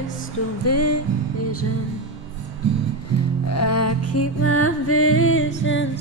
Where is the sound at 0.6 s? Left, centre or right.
Left.